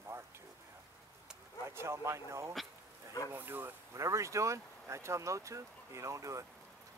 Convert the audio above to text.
Mark too, man. I tell mine no, and he won't do it. Whatever he's doing, and I tell him no to, he don't do it.